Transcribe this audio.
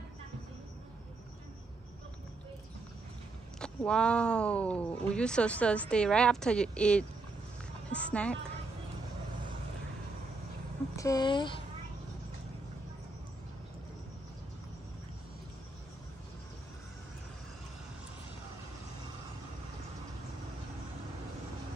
Wow, you so thirsty, right? After you eat a snack. Okay.